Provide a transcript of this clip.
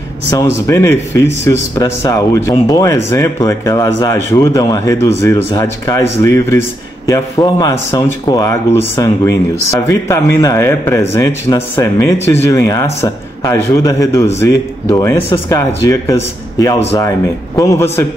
São os benefícios para a saúde. Um bom exemplo é que elas ajudam a reduzir os radicais livres e a formação de coágulos sanguíneos. A vitamina E presente nas sementes de linhaça ajuda a reduzir doenças cardíacas e Alzheimer. Como você